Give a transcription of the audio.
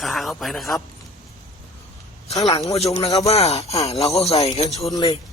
ขาเข้าไปนะครับ ข้างหลังมาชมนะครับว่า เราก็ใส่กันชนเหล็ก